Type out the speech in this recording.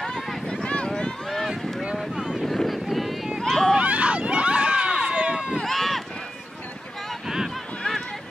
Good, good, good.